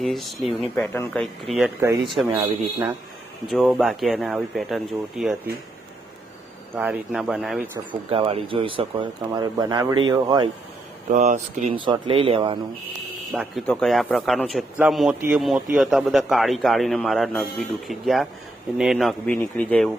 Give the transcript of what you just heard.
સ્લીવની pattern કંઈક create કરી છે મેં આવી રીતના. જો બાકી એને આવી પેટર્ન જોતી હતી તો આ રીતના બનાવી છે ફુગ્ગાવાળી, જોઈ શકો. તમારે બનાવડી હોય તો સ્ક્રીનશોટ લઈ લેવાનું. બાકી તો કઈ આ પ્રકારનું છે. એટલા મોતી મોતી હતા બધા, કાઢી કાઢીને મારા નખ બી દુખી ગયા ને નખ બી નીકળી જાય એવું.